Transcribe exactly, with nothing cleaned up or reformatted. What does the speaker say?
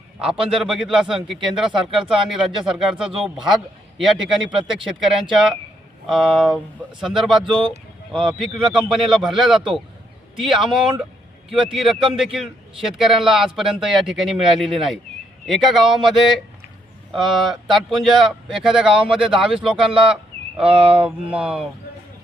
आपण जर बघितलं असेल की केंद्र सरकारचा आणि राज्य सरकारचा जो भाग या ठिकाणी प्रत्येक शेतकऱ्यांच्या अ, संदर्भात जो अ, पीक विमा कंपनीला भरला जातो, ती अमाऊंट किंवा ती रक्कम देखील शेतकऱ्यांना आजपर्यंत या ठिकाणी मिळालेली नाही. एका गावामध्ये अ, ताटपुंज्या एखाद्या गावामध्ये दहा वीस लोकांना अ, म,